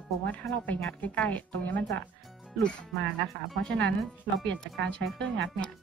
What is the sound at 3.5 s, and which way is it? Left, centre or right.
Speech, centre.